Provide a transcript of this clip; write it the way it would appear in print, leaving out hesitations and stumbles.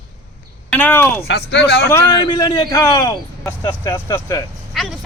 Now, Subscribe our channel. সবাই মিলে নিয়ে খাও। আস্তে আস্তে আস্তে আস্তে।